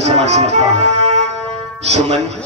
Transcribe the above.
समान समझता हूँ। सुमन।